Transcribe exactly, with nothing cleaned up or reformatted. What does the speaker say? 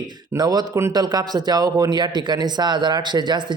नव्वद क्विंटल कापसाची आवक होऊन या ठिकाणी सहा हजार आठशे जास्तीत.